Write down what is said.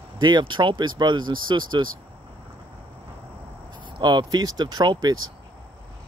Day of Trumpets, brothers and sisters, Feast of Trumpets.